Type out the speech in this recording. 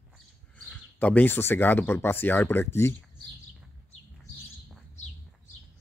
Tá bem sossegado para passear por aqui.